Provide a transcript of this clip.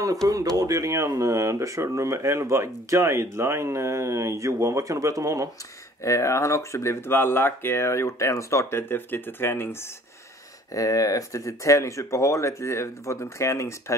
Sjunde avdelningen, där kör nummer 11 Guideline. Johan, vad kan du berätta om honom? Han har också blivit vallack, har gjort en start efter lite tävlingsuppehåll, fått en träningsperiod.